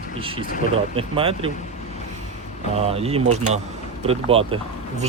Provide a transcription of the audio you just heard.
І 6 квадратних метрів. Її можна придбати.